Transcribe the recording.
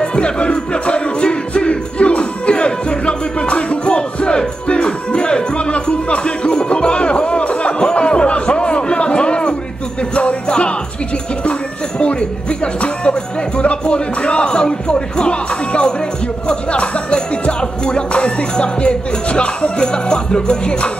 Preferuj, preferuj, chill, chill, już wiem, że gramy bez reguł, potrzeb, ty, nie, wariatów na biegu, Góry cudny Floryda, drzwi, dzięki którym przez mury widać piękno bez względu na pory dnia. A cały chory chłop znika od ręki, obchodzi nasz zaklęty czar w murach gęstych zamknięty. Kobieta twarz drogą ziemi.